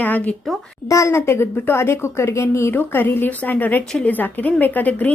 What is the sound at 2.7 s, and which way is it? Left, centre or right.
A woman's voice, left.